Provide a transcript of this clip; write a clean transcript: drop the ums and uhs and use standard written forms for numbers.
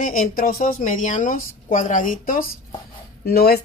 En trozos medianos, cuadraditos. No es.